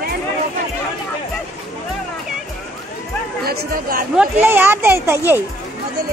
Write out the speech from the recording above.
रोटले याद है ये।